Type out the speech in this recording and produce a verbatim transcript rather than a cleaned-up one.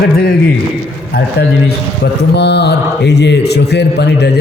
থেকে কি আরেকটা জিনিস, বা তোমার এই যে চোখের পানিটা।